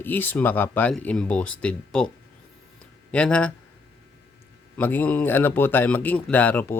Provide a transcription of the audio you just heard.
Is makapal, embossed po. Yan ha. Maging ano po tayo, maging klaro po.